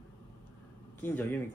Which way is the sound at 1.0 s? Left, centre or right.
Centre.